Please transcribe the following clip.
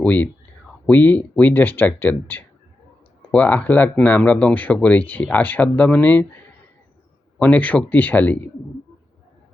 We destructed. ওয়া আহলাকনা, আমরা ধ্বংস করেছি। আশাদ্দা মানে অনেক শক্তিশালী।